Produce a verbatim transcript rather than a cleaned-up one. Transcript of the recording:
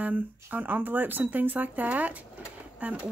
Um, on envelopes and things like that. Um,